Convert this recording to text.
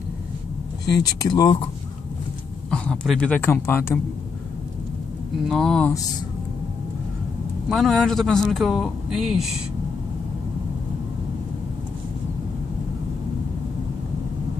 Gente, que louco. Olha lá, proibido acampar. Tem... Nossa. Mas não é onde eu tô pensando que eu... Ixi.